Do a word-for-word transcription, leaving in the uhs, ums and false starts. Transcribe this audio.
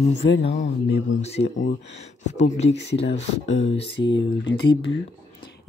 Nouvelle, hein, mais bon, c'est, faut pas oublier que c'est la, euh, c'est euh, le début.